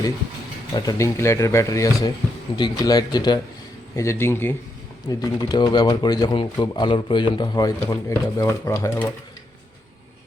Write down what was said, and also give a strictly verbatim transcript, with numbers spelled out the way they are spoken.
একটা ডিঙ্কি লাইটের ব্যাটারি আছে, ডিঙ্কি লাইট যেটা, এই যে ডিঙ্কি, এই ডিঙ্কিটাও ব্যবহার করি যখন খুব আলোর প্রয়োজনটা হয়, তখন এটা ব্যবহার করা হয় আমার।